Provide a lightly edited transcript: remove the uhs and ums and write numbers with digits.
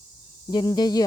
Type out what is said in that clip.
เย็นเยื